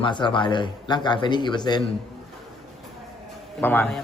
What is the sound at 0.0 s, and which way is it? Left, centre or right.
A man's voice, centre.